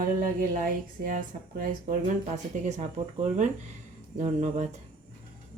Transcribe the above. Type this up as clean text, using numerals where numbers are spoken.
ভালো লাগে like, share, subscribe করবেন, পাশে থেকে সাপোর্ট করবেন। ধন্যবাদ।